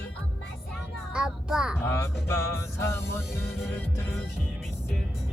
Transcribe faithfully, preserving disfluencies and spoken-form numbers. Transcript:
아빠. 아빠 상어 뚜루루뚜루. 힘이 센.